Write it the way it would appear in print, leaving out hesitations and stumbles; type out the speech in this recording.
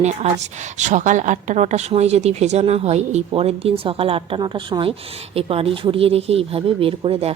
আজ সকাল 8টা 9টার সময় যদি ভেজানো হয়, এই পরের দিন সকাল 8টা 9টার সময় এই পানি ঝরিয়ে রেখে এইভাবে বের করে।